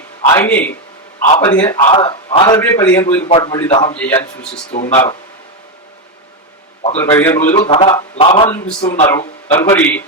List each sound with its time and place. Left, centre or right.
0.3 s a man's voice: centre
4.7 s speech: centre
6.8 s a man's voice: centre